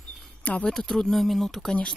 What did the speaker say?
А в эту трудную минуту, конечно,